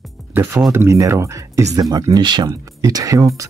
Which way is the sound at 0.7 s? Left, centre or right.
Right.